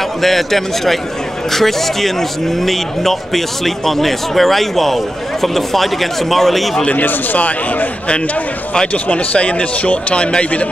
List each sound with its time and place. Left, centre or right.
0.2 s speech: centre
7.0 s speech: left
8.9 s speech: left